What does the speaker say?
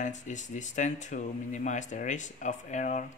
Is distance to minimize the risk of error.